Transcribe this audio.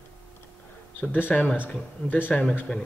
So this I am asking, this I am explaining.